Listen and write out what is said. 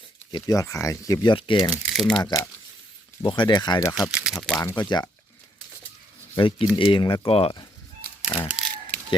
เก็บยอดขาย เก็บยอดแกงส่วนมากอะ บ่ค่อยได้ขายหรอกครับ ผักหวานก็จะ ไปกินเองแล้วก็ แจ